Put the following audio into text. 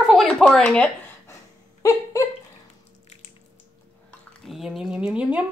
Careful when you're pouring it. Yum, yum, yum, yum, yum, yum.